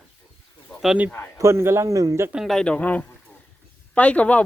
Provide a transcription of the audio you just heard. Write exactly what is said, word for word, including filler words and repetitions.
ตอนนี้เพิ่นกำลังหนึ่งจากทางใดดอกเฮา ไปก็เว่า